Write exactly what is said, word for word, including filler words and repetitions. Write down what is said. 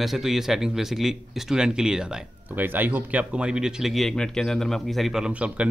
वैसे तो ये settings basically student के लिए ज़्यादा है। तो guys I hope कि आपको हमारी वीडियो अच्छी लगी है। एक मिनट के अंदर अंदर मैं आपकी सारी प्रॉब्लम सॉल्व करने।